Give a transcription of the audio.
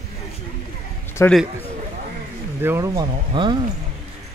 Study దేవుడు మనం.